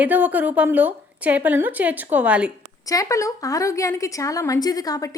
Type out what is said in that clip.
ఏదో ఒక రూపంలో చేపలను చేర్చుకోవాలి. చేపలు ఆరోగ్యానికి చాలా మంచిది కాబట్టి.